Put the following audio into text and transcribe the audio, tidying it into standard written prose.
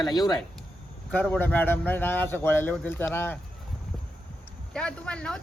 येऊ राहील. खरबुडा मॅडम नाही ना, असं गोळ्या लिहून दिल त्यांना. तेव्हा तुम्हाला नव्हतं.